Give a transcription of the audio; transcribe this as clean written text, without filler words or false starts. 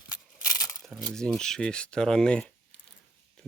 Так, з іншої сторони.